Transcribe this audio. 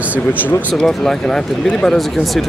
Which looks a lot like an iPad mini, but as you can see, it